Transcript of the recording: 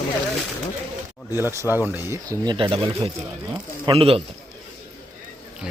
Deluxe లాగా ఉండయి. Syngenta 55 పండు తోలుతాం.